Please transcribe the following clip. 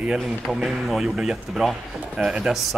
Elin kom in och gjorde jättebra. Edessa.